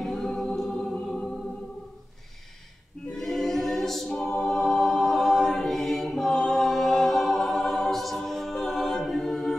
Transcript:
This morning marks a new.